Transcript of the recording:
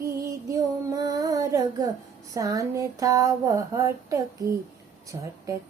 દ્યો માર્ગ, સાન થાવ હટકી છટકી.